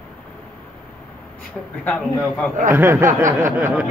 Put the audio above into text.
I don't know if I'm.